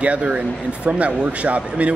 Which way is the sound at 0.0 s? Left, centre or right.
Right.